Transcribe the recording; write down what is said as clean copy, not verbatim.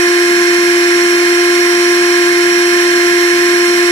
(no speech)